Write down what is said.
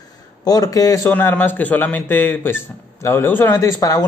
Porque son armas que solamente, pues, la W solamente dispara.